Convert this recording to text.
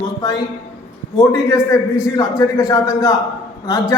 వస్తాయి. పోటీ చేస్తే బీసీలు అత్యధిక శాతంగా రాజ్య.